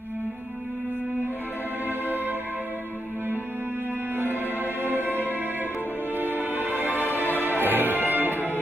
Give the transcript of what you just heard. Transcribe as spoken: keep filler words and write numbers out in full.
(no speech)